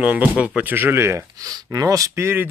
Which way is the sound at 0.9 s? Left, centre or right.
Right.